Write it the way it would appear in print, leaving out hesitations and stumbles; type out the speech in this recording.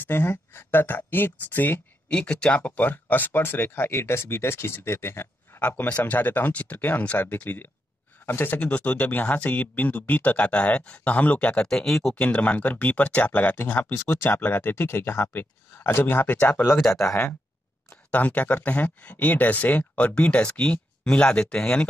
हैं तथा एक से एक चाप पर स्पर्श रेखा ए dash B dash खींच देते हैं। आपको मैं समझा देता हूँ चित्र के अनुसार, देख लीजिए। अब जैसा कि दोस्तों जब यहाँ से ये बिंदु बी तक आता है तो हम लोग क्या करते हैं, ए को केंद्र मानकर बी पर चाप लगाते हैं, यहाँ पे इसको चाप लगाते हैं, ठीक है, यहाँ पे। और जब यहाँ पे चाप लग जाता है तो हम क्या करते हैं, ए डैश से और बी डैश की मिला देते हैं, यानी।